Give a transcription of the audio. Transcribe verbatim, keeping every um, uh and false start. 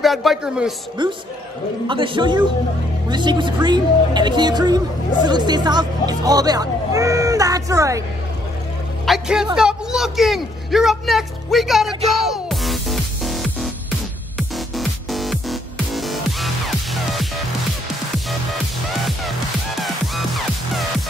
Bad Biker Moose. Moose, I'm gonna show you where the Shaker Supreme and the King of Cream, Sizzling State Styles, is all about. Mm, that's right. I can't stop looking. You're up next. We gotta go.